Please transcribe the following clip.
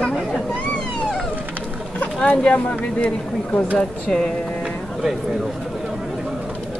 Andiamo a vedere qui cosa c'è.